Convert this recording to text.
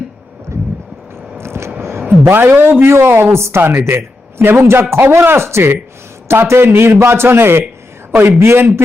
বায়বীয় অবস্থান এদের। এবং যা খবর আসছে তাতে নির্বাচনে ওই বিএনপি।